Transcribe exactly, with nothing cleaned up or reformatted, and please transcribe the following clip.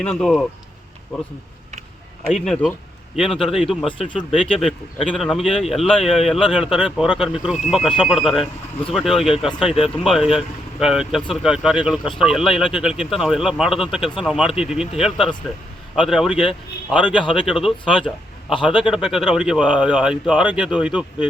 ಇನ್ನೊಂದು ಐದನೇದು ಏನು ಅಂತ ಹೇಳಿದ್ರೆ, ಇದು must and should ಬೇಕೇ ಬೇಕು. ಯಾಕೆಂದರೆ ನಮಗೆ ಎಲ್ಲ ಎಲ್ಲರೂ ಹೇಳ್ತಾರೆ, ಪೌರಕಾರ್ಮಿಕರು ತುಂಬ ಕಷ್ಟಪಡ್ತಾರೆ, ಮುನ್ಸಿಪಾಲ್ಟಿ ಅವರಿಗೆ ಕಷ್ಟ ಇದೆ, ತುಂಬ ಕೆಲಸದ ಕಾರ್ಯಗಳು ಕಷ್ಟ, ಎಲ್ಲ ಇಲಾಖೆಗಳಿಗಿಂತ ನಾವು ಎಲ್ಲ ಮಾಡದಂಥ ಕೆಲಸ ನಾವು ಮಾಡ್ತಿದ್ದೀವಿ ಅಂತ ಹೇಳ್ತಾರಷ್ಟೇ. ಆದರೆ ಅವರಿಗೆ ಆರೋಗ್ಯ ಹದಗೆಡೋದು ಸಹಜ. ಆ ಹದಗೆಡಬೇಕಾದ್ರೆ ಅವರಿಗೆ ಇದು ಆರೋಗ್ಯದ ಇದು.